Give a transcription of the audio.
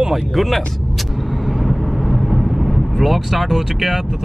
My goodness, vlog start ہو چکیا۔ تے۔